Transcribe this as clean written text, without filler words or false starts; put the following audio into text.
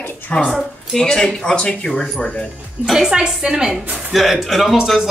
Huh. I'll take your word for it, Dad. It tastes like cinnamon. Yeah, it almost does.